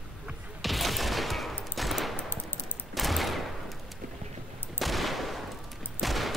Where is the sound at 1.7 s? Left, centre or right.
Centre.